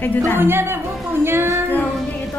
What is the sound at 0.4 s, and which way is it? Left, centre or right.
Speech, right.